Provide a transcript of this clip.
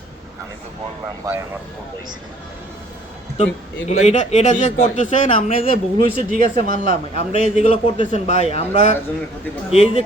আমি তো বললাম ভাই, আমার ভুল হয়েছে। তো এটা যে করতেছেন আপনি, যে ভুল হয়েছে ঠিক আছে মানলাম, আমরা এই যেগুলো করতেছেন ভাই, আমরা এই যে।